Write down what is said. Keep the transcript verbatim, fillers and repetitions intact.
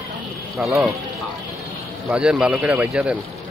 ভালো ভাজেন, ভালো করে ভাইজা দেন।